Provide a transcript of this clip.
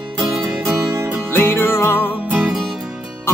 And later on.